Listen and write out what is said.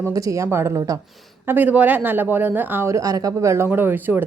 നമുക്ക് ചെയ്യാൻ പാടുള്ളൂ കേട്ടോ. അപ്പോൾ ഇതുപോലെ നല്ലപോലെ ഒന്ന് ആ ഒരു അരക്കപ്പ് വെള്ളം കൂടെ ഒഴിച്ചു.